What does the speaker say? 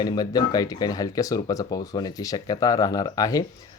मध्यम, काही ठिकाणी हलक्या स्वरूपाचा पाऊस होण्याची शक्यता राहणार आहे.